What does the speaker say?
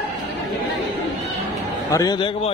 अरे ये देख भाई।